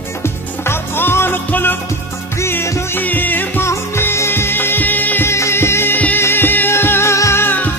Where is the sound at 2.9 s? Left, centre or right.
Left.